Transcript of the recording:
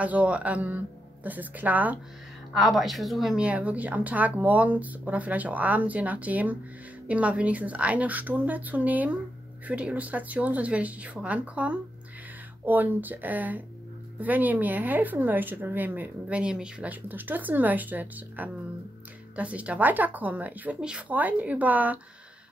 Also das ist klar. Aber ich versuche mir wirklich am Tag morgens oder vielleicht auch abends, je nachdem, immer wenigstens eine Stunde zu nehmen für die Illustration, sonst werde ich nicht vorankommen. Und wenn ihr mir helfen möchtet und wenn ihr mich vielleicht unterstützen möchtet, dass ich da weiterkomme, ich würde mich freuen über